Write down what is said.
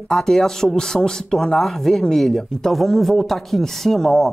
até a solução se tornar vermelha. Então vamos voltar aqui em cima, ó.